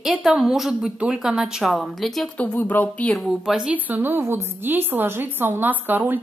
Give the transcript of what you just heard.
Это может быть только началом для тех, кто выбрал первую позицию. Ну и вот здесь ложится у нас король.